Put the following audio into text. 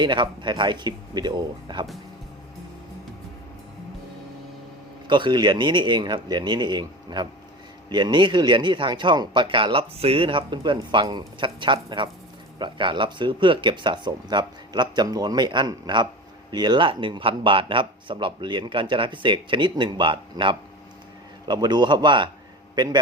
นะครับท้ายๆคลิปวิดีโอนะครับ ก็คือเหรียญนี้นี่เองครับเหรียญนี้นี่เองนะครับ เหรียญนี้คือเหรียญที่ทางช่องประกาศรับซื้อนะครับ เพื่อนๆฟังชัดๆนะครับ ประกาศรับซื้อเพื่อเก็บสะสมนะครับ รับจำนวนไม่อั้นนะครับ เหรียญละ 1,000 บาทนะครับสำหรับเหรียญกาญจนาภิเษกชนิด 1 บาทนะครับ เรามาดูครับว่าเป็นแบบ